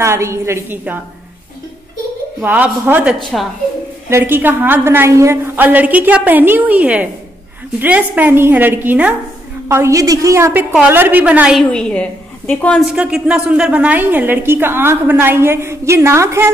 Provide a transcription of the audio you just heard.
रही है लड़की का। वाह बहुत अच्छा, लड़की का हाथ बनाई है। और लड़की क्या पहनी हुई है? ड्रेस पहनी है लड़की ना। और ये देखिए यहाँ पे कॉलर भी बनाई हुई है। देखो अंशिका कितना सुंदर बनाई है, लड़की का आंख बनाई है, ये नाक है।